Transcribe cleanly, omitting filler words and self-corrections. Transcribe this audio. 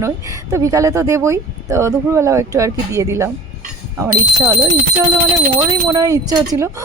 তো বিকালে তো দেবই, তো দুপুরবেলাও একটু আর কি দিয়ে দিলাম। আমার ইচ্ছা হলো মানে মোরই মনে হয় ইচ্ছা হচ্ছিলো।